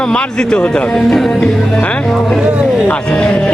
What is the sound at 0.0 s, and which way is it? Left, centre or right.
A man's voice, centre.